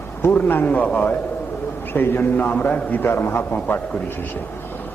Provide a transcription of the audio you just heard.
পূর্ণাঙ্গ হয়, সেই জন্য আমরা গীতার মাহাত্ম্য পাঠ করি শেষে।